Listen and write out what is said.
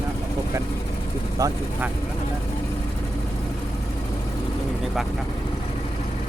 นะมาพบกันจุ่มตอนจุ่มหันแล้วนะ ยังอยู่ในบักนะ